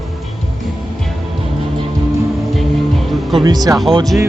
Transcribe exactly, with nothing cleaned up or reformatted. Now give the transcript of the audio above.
Tu komisja chodzi.